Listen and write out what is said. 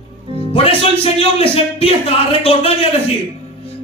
Por eso el Señor les empieza a recordar y a decir: